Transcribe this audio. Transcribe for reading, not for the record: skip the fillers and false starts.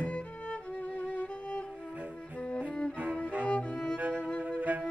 (no speech)